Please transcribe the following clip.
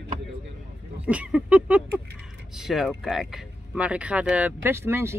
Zo, kijk. Maar ik ga de beste mensen.